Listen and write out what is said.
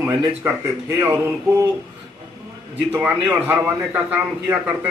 Manage करते थे और उनको जितवाने और हरवाने का काम किया करते।